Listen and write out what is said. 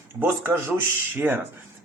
Бо скажу ще раз.